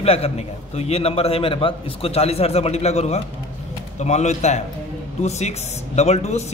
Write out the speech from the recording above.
Multiply करने का है। तो ये नंबर है मेरे पास, इसको 40,000 से मल्टीप्लाई करूँगा तो मान लो इतना है 2622।